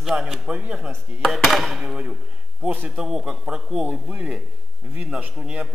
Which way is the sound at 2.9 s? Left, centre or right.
Centre.